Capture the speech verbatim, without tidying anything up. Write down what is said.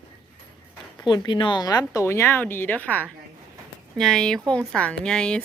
พูนพี่น้องลำโตยาวดีเด้อค่ะ ใหญ่โครงสร้างใหญ่